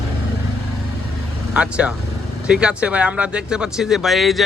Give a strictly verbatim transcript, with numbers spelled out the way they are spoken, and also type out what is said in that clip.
আচ্ছা, ঠিক আছে ভাই, আমরা দেখতে পাচ্ছি যে ভাই এই যে।